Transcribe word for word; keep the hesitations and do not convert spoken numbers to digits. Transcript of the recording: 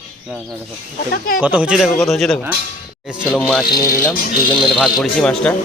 কত হচ্ছে দেখো, কত হচ্ছে দেখো। এসছিল মাছ নিয়ে নিলাম, দুজন মিলে ভাগ করেছি মাছটা।